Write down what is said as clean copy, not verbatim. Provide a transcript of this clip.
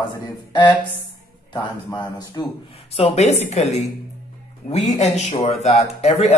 Positive x times minus 2. So basically, we ensure that every